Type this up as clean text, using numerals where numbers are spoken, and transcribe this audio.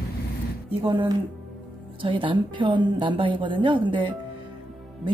이거는 저희 남편 난방이거든요. 근데.